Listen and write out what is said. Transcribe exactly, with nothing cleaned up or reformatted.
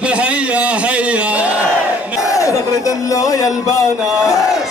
هيا هيا. زغرد له يا البانا.